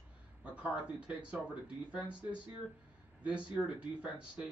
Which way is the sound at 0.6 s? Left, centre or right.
Centre.